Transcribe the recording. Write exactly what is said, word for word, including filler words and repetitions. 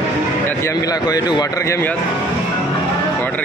ইয়াত গেমবিলাক হয়, এইটো ৱাটাৰ গেম, ইয়াত ৱাটাৰ।